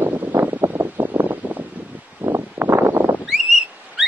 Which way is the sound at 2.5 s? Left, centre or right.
Right.